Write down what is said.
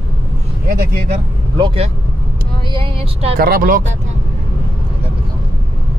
ये देखिए इधर ब्लॉक है, यही कर्रा ब्लॉक। इधर दिखाओ।